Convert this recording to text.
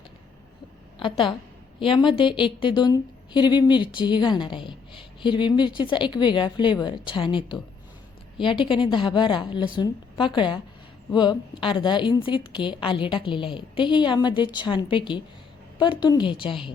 आता यामध्ये 1 ते 2 हिरवी मिरचीही घालणार आहे. हिरवी मिरचीचा एक वेगळा फ्लेवर छान येतो. या ठिकाणी 10-12 लसूण पाकळ्या व अर्धा इंच इतके आले टाकलेले आहे, तेही यामध्ये छानपैकी परतून घ्यायचे आहे.